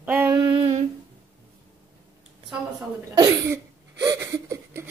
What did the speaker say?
Salla salla biraz.